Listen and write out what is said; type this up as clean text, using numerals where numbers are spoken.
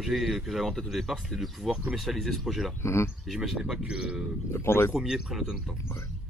Que j'avais en tête au départ, c'était de pouvoir commercialiser ce projet-là. Et j'imaginais pas que le premier prenne autant de temps. Ouais.